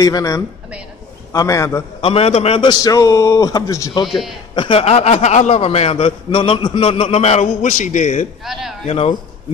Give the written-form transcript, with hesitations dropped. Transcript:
Steven and Amanda. Amanda. Amanda, Amanda Show. I'm just joking. Yeah. I love Amanda. No matter what she did. I know, right? You know.